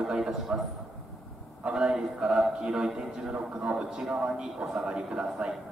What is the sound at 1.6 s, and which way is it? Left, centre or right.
A man's voice, centre.